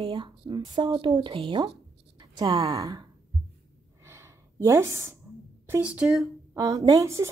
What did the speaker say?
돼요. 써도 돼요? 자, yes, please do. 네, 쓰세요.